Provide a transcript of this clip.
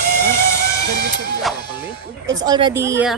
It's already